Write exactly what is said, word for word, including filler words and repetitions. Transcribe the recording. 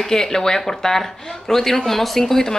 Que le voy a cortar, creo que tiene como unos cinco jitomates.